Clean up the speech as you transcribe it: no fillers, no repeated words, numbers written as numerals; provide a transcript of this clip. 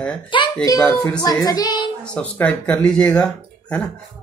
एक बार फिर से सब्सक्राइब कर लीजिएगा, है ना।